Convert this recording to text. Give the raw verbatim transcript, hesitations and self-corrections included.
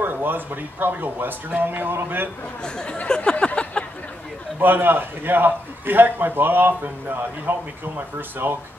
Where it was, but he'd probably go Western on me a little bit. But uh, yeah, he hacked my butt off, and uh, he helped me kill my first elk.